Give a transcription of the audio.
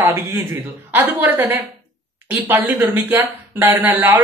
സ്ഥാപിക്കുകയും ചെയ്തു. അതുപോലെ തന്നെ ഈ പള്ളി നിർമ്മിക്കാൻ ഉണ്ടായിരുന്ന എല്ലാവരും.